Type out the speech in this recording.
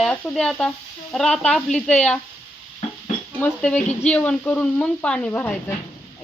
असू दे आता, रात आपलीच या. मस्तपैकी जेवण करून मग पाणी भरायचं.